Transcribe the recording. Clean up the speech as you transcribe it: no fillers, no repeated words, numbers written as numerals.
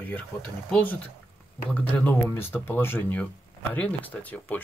Вверх вот они ползают. Благодаря новому местоположению арены, кстати,